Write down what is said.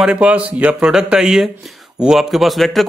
हमारे पास या product I है, वो आपके पास वेक्टर।